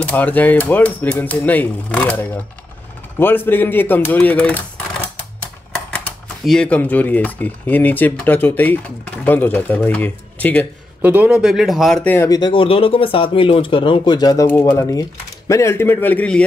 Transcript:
हार जाए वर्ल्ड स्प्रिगन से, नहीं हारेगा। वर्ल्ड स्प्रिगन की एक कमजोरी है गाइस, ये कमजोरी है इसकी, ये नीचे टच होते ही बंद हो जाता है भाई ये, ठीक है। तो दोनों बेब्लेड हारते हैं अभी तक, और दोनों को मैं साथ में ही लॉन्च कर रहा हूँ, कोई ज़्यादा वो वाला नहीं है। मैंने अल्टीमेट वेलकरी लिया।